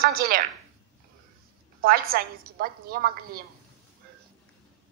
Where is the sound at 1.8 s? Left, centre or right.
Right.